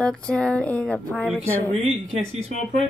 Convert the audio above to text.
Looktown in a pirate You can't read? You can't see small print?